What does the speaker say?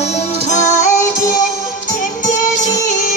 海边，翩翩。